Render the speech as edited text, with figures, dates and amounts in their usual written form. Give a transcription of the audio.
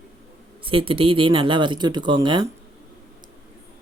சேர்த்துட்டு இதையும் நல்லா வதக்கி விட்டுக்கோங்க.